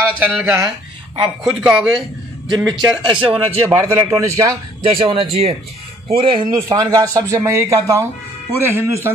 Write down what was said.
Channel का है। आप खुद कहोगे जो मिक्सचर ऐसे होना चाहिए भारत इलेक्ट्रॉनिक्स का जैसे होना चाहिए। पूरे हिंदुस्तान का सबसे मैं यही कहता हूँ, पूरे हिंदुस्तान।